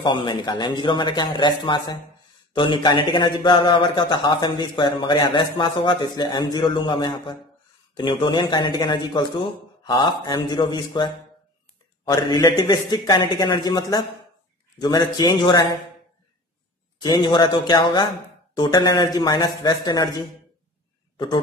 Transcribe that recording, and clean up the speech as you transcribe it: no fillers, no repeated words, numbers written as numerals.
Form में निकालना है। M0 मेरा क्या है, रेस्ट मास है, तो काइनेटिक एनर्जी बराबर क्या होता है, half m we square, मगर यहाँ रेस्ट मास होगा तो इसलिए m0 लूंगा मैं यहाँ पर। तो Newtonian kinetic energy equals to half m0 v square. और relativistic kinetic energy मतलब जो मेरा चेंज हो रहा है, चेंज हो रहा है तो क्या होगा, total energy minus rest energy. तो।